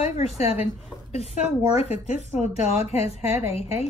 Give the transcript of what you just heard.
5 or 7, but so worth it. This little dog has had a heyday.